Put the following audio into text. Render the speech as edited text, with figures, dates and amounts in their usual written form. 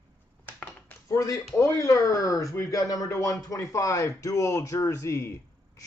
For the Oilers, we've got number to 125, dual jersey,